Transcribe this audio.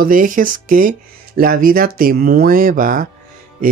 Dejes que la vida te mueva.